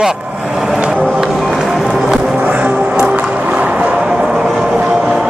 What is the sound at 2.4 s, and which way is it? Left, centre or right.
Music, right.